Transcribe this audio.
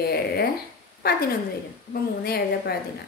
7 11 വരും. അപ്പോൾ 3 7 11.